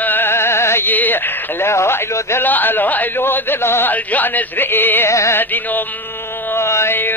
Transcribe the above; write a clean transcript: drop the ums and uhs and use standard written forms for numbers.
لا إلو دلال إلو دلال جان سري دينوم.